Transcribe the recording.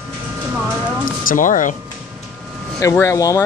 Tomorrow. Tomorrow. And we're at Walmart.